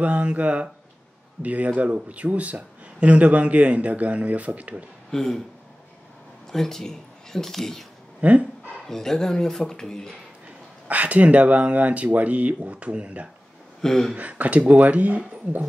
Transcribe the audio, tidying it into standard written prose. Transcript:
Ndabanga byoyagala okukyusa, eno ndabanga endagaano ya factory. Anti kyekyo. Eh? Endagaano ya factory. Ate ndabanga nti wali otunda. Kati gwe wali.